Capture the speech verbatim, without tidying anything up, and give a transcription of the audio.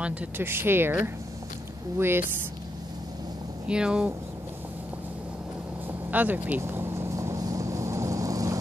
Wanted to share with, you know, other people.